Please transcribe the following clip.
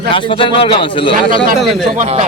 হাসপাতালে নরগাম আছে। 7350।